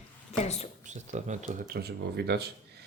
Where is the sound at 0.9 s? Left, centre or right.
Right.